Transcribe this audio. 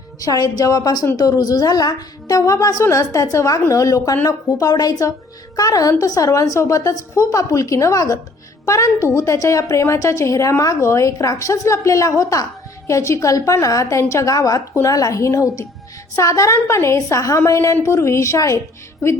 शाळेत जेव्हापासून तो रुजू झाला तेव्हापासूनच त्याचं वागणं लोकांना खूप आवडायचं, कारण तो सर्वांसोबतच खूप आपुलकीनं वागत. परंतु त्याच्या या प्रेमाच्या चेहऱ्यामागं एक राक्षस लपलेला होता याची कल्पना त्यांच्या गावात कुणालाही नव्हती. साधारणपणे 6 महिन्यांपूर्वी शाळेत.